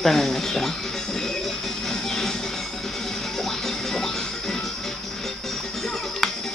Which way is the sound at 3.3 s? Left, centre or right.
Centre.